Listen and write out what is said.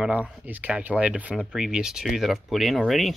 Is calculated from the previous two that I've put in already.